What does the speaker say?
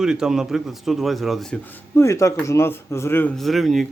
Там, наприклад, 120 градусів. Ну і також у нас зривник.